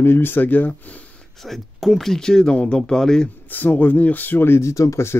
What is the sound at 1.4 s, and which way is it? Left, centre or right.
Speech, centre.